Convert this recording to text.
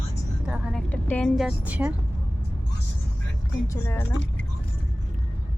তো ওখানে একটা ট্রেন যাচ্ছে, ট্রেন চলে গেল।